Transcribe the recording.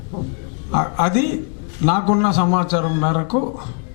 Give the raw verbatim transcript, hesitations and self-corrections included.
అ- అది నాకున్న సమాచారం మేరకు.